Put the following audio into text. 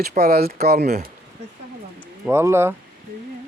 Hiç parazit kalmıyor. Vallahi.